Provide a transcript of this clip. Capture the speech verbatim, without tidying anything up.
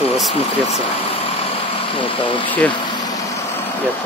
Смотреться. Вот, а вообще я